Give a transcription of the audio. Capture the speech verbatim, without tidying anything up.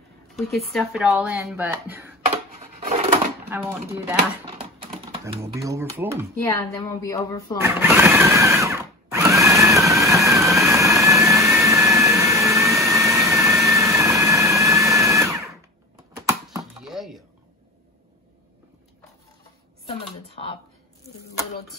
We could stuff it all in, but I won't do that. Then we'll be overflowing. Yeah, then we'll be overflowing. Yeah. Some of the top is a little too.